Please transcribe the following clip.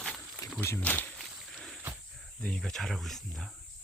이렇게 보시면 냉이가 자라고 있습니다.